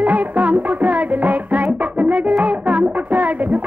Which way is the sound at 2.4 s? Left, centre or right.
Right.